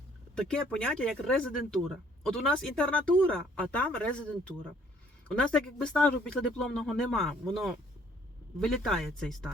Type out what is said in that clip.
Таке поняття, як резидентура. От у нас інтернатура, а там резидентура. У нас так якби стажу після дипломного нема, воно вилітає, цей стаж.